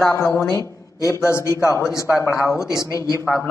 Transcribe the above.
आप लोगों ने a plus B का होल स्क्वायर पढ़ा हो तो इसमें ये फार्मूला।